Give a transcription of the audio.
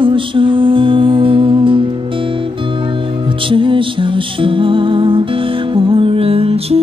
数。我只想说，我认真。